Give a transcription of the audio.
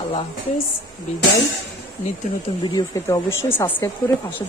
আল্লাহ হাফেজ, বিদায়। নিত্য নতুন ভিডিও পেতে অবশ্যই সাবস্ক্রাইব করে পাশে।